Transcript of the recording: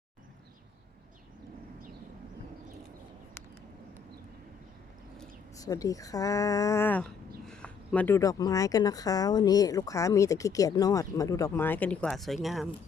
สวัสดีค่ะ มาดูดอกไม้กันนะคะ วันนี้ลูกค้ามีแต่ขี้เกียจนวด มาดูดอกไม้กันดีกว่าสวยงาม